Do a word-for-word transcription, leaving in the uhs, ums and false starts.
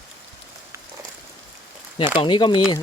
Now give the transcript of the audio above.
เนี่ยกล่องนี้ก็มี